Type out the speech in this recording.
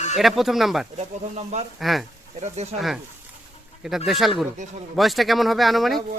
এটা প্রথম নাম্বার। এটা প্রথম নাম্বার। হ্যাঁ। এটা দেশাল। হ্যাঁ, এটা দেশাল গরু। বয়সটা কেমন হবে আনুমানিক?